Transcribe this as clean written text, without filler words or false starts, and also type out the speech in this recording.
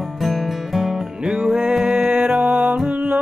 I knew it all.